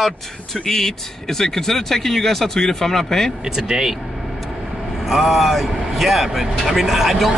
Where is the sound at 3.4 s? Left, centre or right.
Centre.